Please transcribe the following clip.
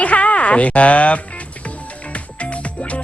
ค่ะ สวัสดีครับ